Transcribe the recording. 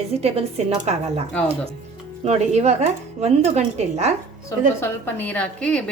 Vegetables ತಿನ್ನೋಕ್ಕಾಗಲ್ಲ. ಹೌದು. ನೋಡಿ, ಇವಾಗ ಒಂದು ಗಂಟಿಲ್ಲ. ಸ್ವಲ್ಪ ಸ್ವಲ್ಪ ನೀರ್ ಹಾಕಿ.